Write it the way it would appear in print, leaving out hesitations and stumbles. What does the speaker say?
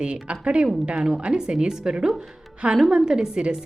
అక్కడే ఉంటాను అని శనీశ్వరుడు హనుమంతుని శిరస్సు.